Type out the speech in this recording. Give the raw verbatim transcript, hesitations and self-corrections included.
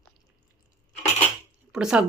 ఇప్పుడు సగ్గు.